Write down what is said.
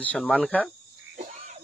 Mankha.